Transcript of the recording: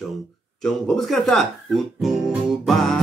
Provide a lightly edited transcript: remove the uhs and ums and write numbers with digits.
Tchum, tchum. Vamos cantar. O tubarão.